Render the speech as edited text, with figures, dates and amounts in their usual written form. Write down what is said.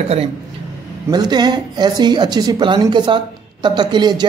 करें। मिलते हैं ऐसी ही अच्छी सी प्लानिंग के साथ, तब तक के लिए जय।